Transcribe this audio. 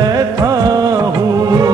बैठा हूँ।